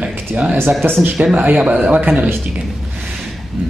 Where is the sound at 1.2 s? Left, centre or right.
Right.